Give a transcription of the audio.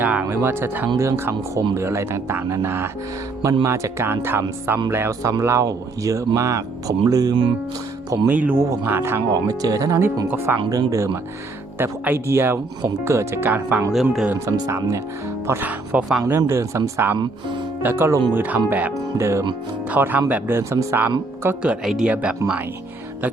อย่างไม่ว่าจะทั้งเรื่องคำคมหรืออะไรต่างๆ นานา มันมาจากการทำซ้ำแล้วซ้ำเล่าเยอะมาก ผมลืม ผมไม่รู้ผมหาทางออกไม่เจอทั้งๆที่ผมก็ฟังเรื่องเดิมอะแต่ไอเดียผมเกิดจากการฟังเรื่องเดิมซ้ำๆเนี่ยพอฟังเรื่องเดิมซ้ำๆแล้วก็ลงมือทำแบบเดิม พอทำแบบเดิมซ้ำๆก็เกิดไอเดียแบบใหม่ แล้ว